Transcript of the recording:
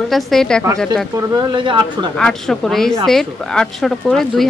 একটা সেট 1000 টাকা পড়বে হলো যে 800 টাকা। 800 করে এই সেট, 800 করে। দুই।